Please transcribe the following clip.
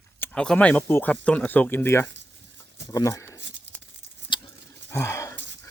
เอาข้าวไหม้มาปลูกครับ ต้นอโศกอินเดียนะครับเนาะ